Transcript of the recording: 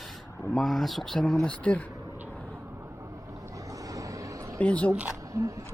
Pumasok sa mga master. Ayan sa.